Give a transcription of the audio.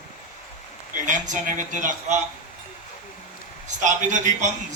पेढ्यांचा नैवेद्य दाखवा. स्थापित दीपम.